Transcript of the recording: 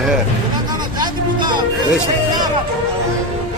తెలంగాణ జాతి పిత.